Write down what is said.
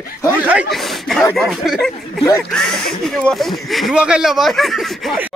নোয়াখাইলা ভাই।